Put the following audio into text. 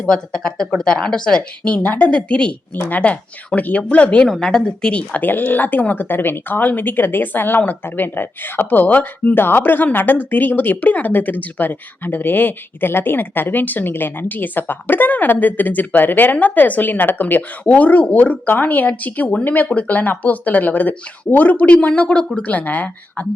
ஆசீர்வாதத்தை கர்த்தர் கொடுத்தார். ஆண்டவர் சொல்றாரு, நீ நடந்து திரி, நீ நட, உனக்கு எவ்வளவு வேணும் நடந்து திரி, அது எல்லாத்தையும் உனக்கு தருவேன், நீ கால் மிதிக்கிற தேசம் எல்லாம் உனக்கு தருவேன்றாரு. அப்போ இந்த ஆபிரகாம் நடந்து திரியும் போது எப்படி நடந்து திரிஞ்சிருப்பாரு? ஆண்டவரே இது எல்லாத்தையும் எனக்கு தருவேன்னு சொன்னீங்களே, நன்றி ஏசப்பா, அப்படித்தானே நடந்து திரிஞ்சிருப்பாரு. வேற என்னத்த சொல்லி நடக்க முடியும்? ஒரு காணி ஆட்சிக்கு ஒண்ணுமே கொடுக்கலன்னு அப்போஸ்தலர்ல வருது. ஒரு புடி மண்ணை கூட கொடுக்கலங்க. அந்த